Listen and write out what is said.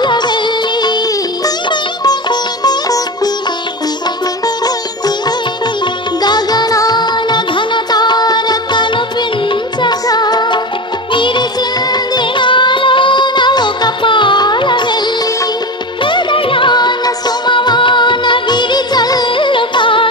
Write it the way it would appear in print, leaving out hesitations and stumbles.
పాలవెల్లి. గగనాన ఘనతార కనుపించగా విరిసింది నాలోన ఒక పాలవెల్లి. హృదయాన సుమవాన విరిజల్లు.